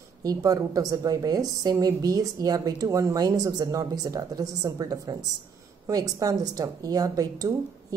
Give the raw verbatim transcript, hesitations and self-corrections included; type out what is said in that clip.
E power root of zy by s. Same way B is E R by two, one minus of Z naught by Z R. That is a simple difference. Now expand this term, E R by two,